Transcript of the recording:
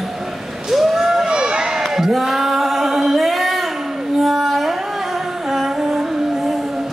Darling, I am.